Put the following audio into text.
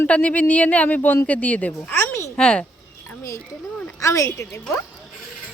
কোনটা নিবি নিয়ে নে, আমি বোনকে দিয়ে দেবো। আমি? হ্যাঁ। আমি এইটা নেবো না, আমি এইটা নেবো।